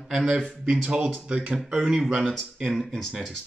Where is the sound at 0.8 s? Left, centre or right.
Right.